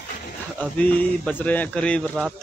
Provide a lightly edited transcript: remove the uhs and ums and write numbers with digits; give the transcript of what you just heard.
अभी बज रहे हैं करीब रात।